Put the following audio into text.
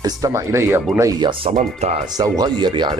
استمع إلي يا بني سامانتا، سأغير يعني.